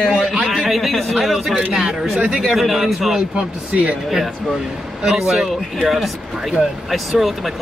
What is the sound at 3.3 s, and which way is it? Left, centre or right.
Speech, right.